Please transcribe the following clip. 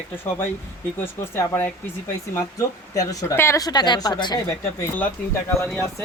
একটা সবাই রিকোয়েস্ট করছে, আবার এক পিসই পাইছি মাত্র 1300 টাকা। 1300 টাকায় পাচ্ছেন। 1300 টাকায় ব্যাগটা পেয়ে গেলাম। তিনটা কালারই আছে।